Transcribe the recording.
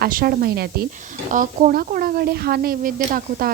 आषाढ महिन्यातील. कोणाकोणाकडे हा नैवेद्य दाखवता?